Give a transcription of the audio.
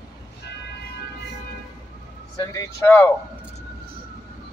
Cindy Cho.